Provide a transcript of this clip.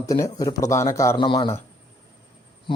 ഒരു പ്രധാന കാരണമാണ്.